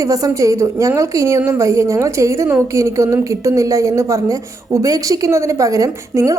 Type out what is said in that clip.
ദിവസം ചെയ്തു, ഞങ്ങൾക്ക് ഇനിയൊന്നും വയ്യ, ഞങ്ങൾ ചെയ്തു നോക്കി എനിക്കൊന്നും കിട്ടുന്നില്ല എന്ന് പറഞ്ഞ് ഉപേക്ഷിക്കുന്നതിന് പകരം നിങ്ങൾ